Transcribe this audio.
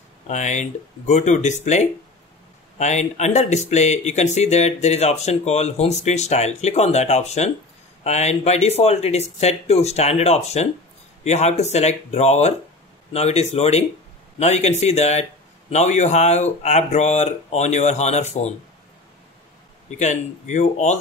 and go to display, and under display you can see that there is an option called home screen style. Click on that option, and by default it is set to standard option. You have to select drawer. Now it is loading. Now you can see that now you have app drawer on your Honor phone. You can view all